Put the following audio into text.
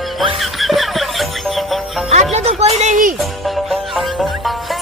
આટલે તો કોઈ નહીં.